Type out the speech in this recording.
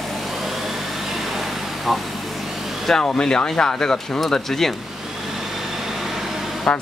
好，这样我们量一下这个瓶子的直径。